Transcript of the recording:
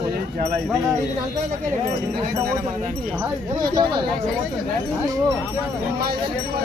చాలా ఇది.